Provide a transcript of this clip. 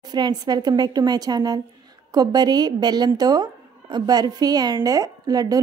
Friends, welcome back to my channel. కొబ్బరి బెల్లంతో barfi and laddu.